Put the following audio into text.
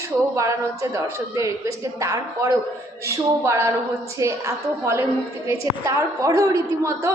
Show বাড়ানো হচ্ছে দর্শকদের রিকোয়েস্টে, তারপরেও শো বাড়ানো হচ্ছে, এত হলে মুক্তি পেয়েছে, তারপরেও রীতিমতো।